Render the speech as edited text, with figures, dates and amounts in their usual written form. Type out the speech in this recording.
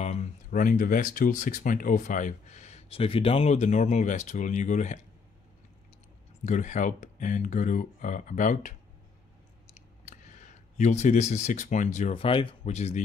Running the VesTool 6.05. So if you download the normal VesTool and you go to help and go to about, you'll see this is 6.05, which is the